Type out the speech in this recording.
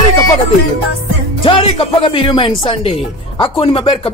Tarik 17. Tarik 17 ma en Sunday. Akoni maber.